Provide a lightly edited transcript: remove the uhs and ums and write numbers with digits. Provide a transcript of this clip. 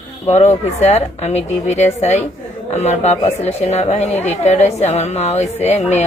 বড় অফিসার, আমি ডিবির এসআই। আমার বাবা ছিল সেনাবাহিনী, রিটায়ার্ড হয়েছে। আমার মা হয়েছে মেয়ে।